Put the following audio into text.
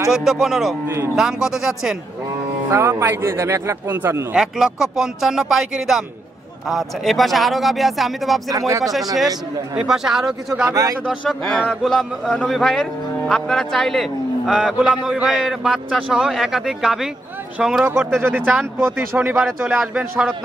14-15। দাম কত যাচ্ছেন? পাইকারি দাম 1,55,000। 1,55,000 পাইকারি দাম। আচ্ছা, এ পাশে আরো গাভী আছে, আমি তো ভাবছিলাম ওই পাশে শেষ, এ পাশে আরো কিছু গাভী আছে দর্শক। গোলাম নবী ভাইয়ের, আপনারা চাইলে গোলাম নবী ভাইয়ের বাচ্চা সহ একাধিক গাভী সংগ্রহ করতে যদি চান প্রতি শনিবারে চলে আসবেন শরৎ।